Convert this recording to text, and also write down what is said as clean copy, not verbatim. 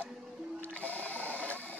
(no speech)